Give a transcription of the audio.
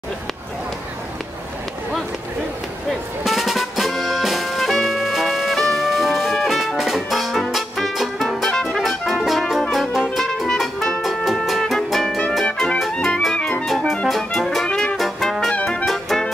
(no speech)